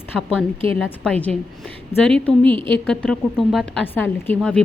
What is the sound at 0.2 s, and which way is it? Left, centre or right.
A woman's voice, centre.